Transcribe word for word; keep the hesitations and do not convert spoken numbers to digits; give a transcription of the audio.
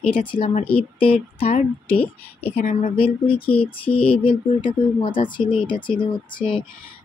এটা ছিল আমার ঈদের থার্ড ডে। এখানে আমরা বেলপুরি খেয়েছি। এই বেলপুরিটা খুবই মজা ছিল। এটা ছিল হচ্ছে।